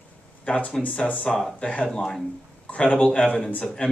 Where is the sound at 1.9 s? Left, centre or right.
Centre.